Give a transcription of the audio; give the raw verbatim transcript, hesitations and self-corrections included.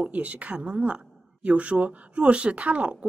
也是看懵了，又说若是她老公。